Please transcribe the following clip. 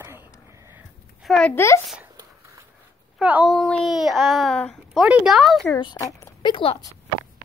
For this, for only $40 at Big Lots.